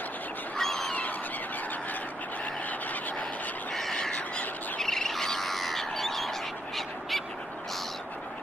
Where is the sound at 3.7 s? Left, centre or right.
Centre.